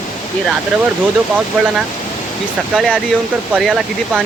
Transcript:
की रात्रभर धो धो पाऊस पडला ना की सकाळी आधी येऊन तर पर्याला किती पाणी.